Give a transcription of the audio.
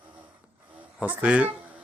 Pastayı.